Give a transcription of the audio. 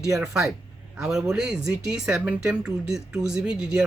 DDR5। আবার বলি, GT 710 2 GB DDR।